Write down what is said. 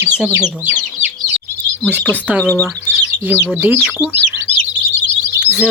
Все буде добре. Ось поставила їм водичку.